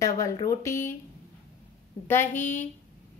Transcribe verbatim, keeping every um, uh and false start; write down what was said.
Double रोटी, दही।